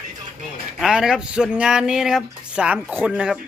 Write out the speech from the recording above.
นะครับ ส่วนงานนี้นะครับสามคนนะครับ